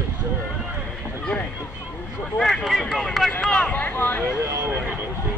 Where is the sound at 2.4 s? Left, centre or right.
Centre.